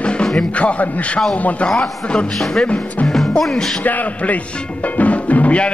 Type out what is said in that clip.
im kochenden Schaum und rostet und schwimmt, unsterblich, wie eine